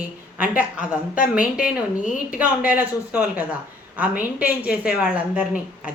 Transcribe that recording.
అంటే అదంతా మెయింటైన్ నీట్గా ఉండేలా చూసుకోవాలి కదా. ఆ మెయింటైన్ చేసే వాళ్ళందరినీ.